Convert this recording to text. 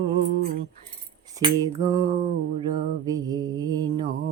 Shri গৌরবে।